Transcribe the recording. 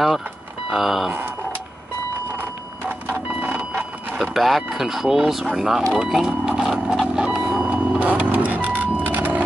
Out. The back controls are not working.